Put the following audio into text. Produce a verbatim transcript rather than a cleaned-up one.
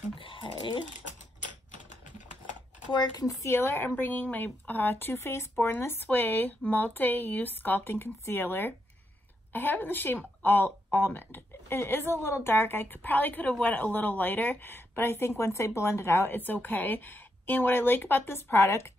Okay. For concealer, I'm bringing my uh, Too Faced Born This Way Multi-Use Sculpting Concealer. I have in the shade All Almond. It is a little dark. I could, probably could have went a little lighter, but I think once I blend it out, it's okay. And what I like about this product